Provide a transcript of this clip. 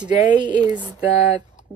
Today is the